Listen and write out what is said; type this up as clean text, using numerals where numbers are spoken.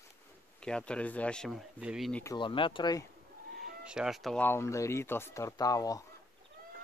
49 km. 6 val. Ryto startavo.